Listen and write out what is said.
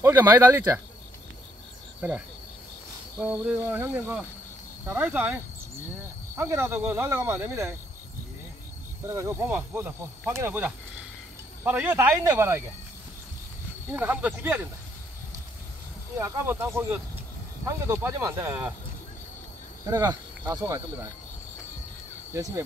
올게 많이 달렸지? 그래. 우리 형님 그 잘하이소. 예. 한 개라도 그 날라가면 안 됩니다. 예. 그래가 이거 보면 보자, 확인해 보자. 봐라, 이거 다 있네, 봐라, 이게. 이런 거 한 번 더 집어야 된다. 이 아까운 땅콩 이거 한 개도 빠지면 안 돼. 그래가 다 속할 겁니다. 열심히.